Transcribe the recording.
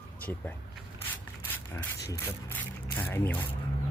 ฉีดไป ฉีดครับ ไอเหมียว